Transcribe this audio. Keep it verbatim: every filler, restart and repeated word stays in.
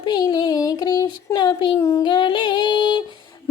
Krishna పింగళే.